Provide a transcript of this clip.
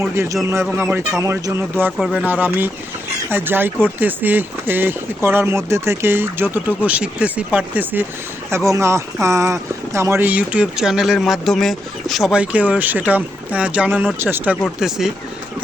মুরগির জন্য এবং আমার এই খামারের জন্য দোয়া করবেন। আর আমি যাই করতেছি এই করার মধ্যে থেকেই যতটুকু শিখতেছি পারতেছি এবং আমার এই ইউটিউব চ্যানেলের মাধ্যমে সবাইকে সেটা জানানোর চেষ্টা করতেছি।